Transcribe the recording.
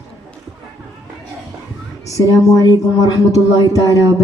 അസ്സലാമു അലൈക്കും വറഹ്മത്തുള്ളാഹി തആല.